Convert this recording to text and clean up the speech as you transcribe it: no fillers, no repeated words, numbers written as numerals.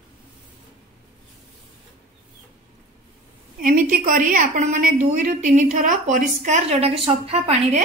ଏମିତି କରି ଆପଣମାନେ 2ରୁ 3 ଥର ପରିଷ୍କାର, ଯୋଉଟାକି ସଫା ପାଣିରେ।